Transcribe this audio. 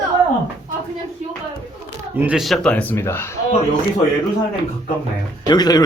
아, 그냥 기어가야겠다. 이제 시작도 안 했습니다. 형, 여기서 예루살렘 가깝네요. 여기서.